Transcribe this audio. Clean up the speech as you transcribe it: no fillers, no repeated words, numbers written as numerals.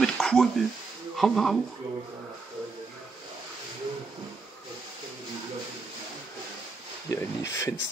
Mit Kurbel haben wir auch. Hier in die Fenster.